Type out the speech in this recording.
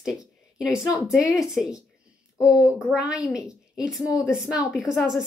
You know, it's not dirty or grimy. It's more the smell because, as I